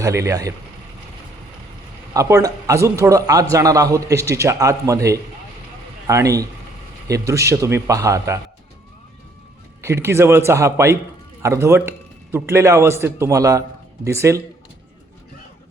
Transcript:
झालेले आहेत. आपण अजून थोडं आत जाणार आहोत एसटीच्या आतमध्ये आणि हे दृश्य तुम्ही पहा आता. खिडकीजवळचा हा पाईप अर्धवट तुटलेल्या अवस्थेत तुम्हाला दिसेल.